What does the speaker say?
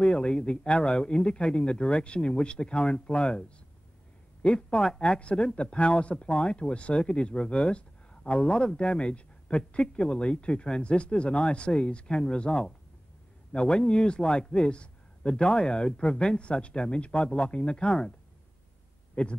Clearly the arrow indicating the direction in which the current flows. If by accident the power supply to a circuit is reversed, a lot of damage, particularly to transistors and ICs, can result. Now, when used like this, the diode prevents such damage by blocking the current. It's